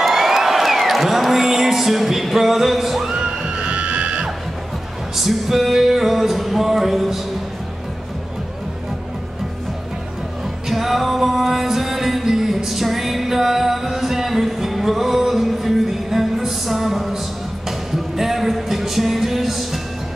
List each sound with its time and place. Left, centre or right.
0.0 s music: centre
3.1 s music: right
5.1 s music: centre
10.7 s music: centre